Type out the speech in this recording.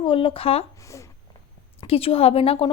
বললো খা, কিছু হবে না, কোনো।